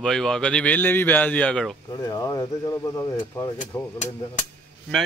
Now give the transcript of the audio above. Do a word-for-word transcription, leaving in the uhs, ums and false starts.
بھائی واہ، کدی ویہلے وی بہہ جیا کرو۔ گھڑیا ہویا تے چلو بندہ ویکھ پھڑ کے ٹھوک لیندا۔ میں۔